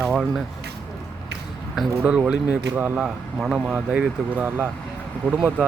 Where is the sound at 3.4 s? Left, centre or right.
Centre.